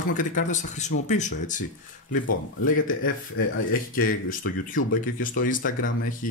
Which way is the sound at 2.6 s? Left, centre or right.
Left.